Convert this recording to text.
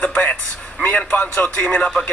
The bets. Me and Pancho teaming up against.